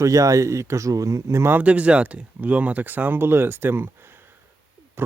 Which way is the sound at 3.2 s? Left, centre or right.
Right.